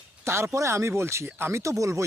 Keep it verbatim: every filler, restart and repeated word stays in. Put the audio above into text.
তারপরে আমি বলছি, আমি তো বলবোই।